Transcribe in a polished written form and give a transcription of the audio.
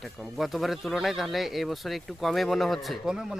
কম গতবারের তুলনায় তাহলে এই বছর একটু কমে মনে হচ্ছে। কমে মনে।